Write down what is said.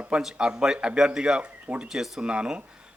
సర్పంచ్ అభ్యర్థిగా పోటీ చేస్తున్నాను.